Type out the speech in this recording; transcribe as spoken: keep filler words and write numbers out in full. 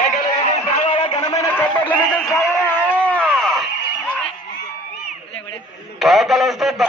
ఘనమైన చప్పట్లు విజిల్స్ కావాలా? కేకలు వస్తే.